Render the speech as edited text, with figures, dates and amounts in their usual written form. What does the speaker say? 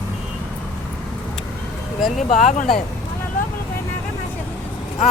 ఇవన్నీ బాగున్నాయి.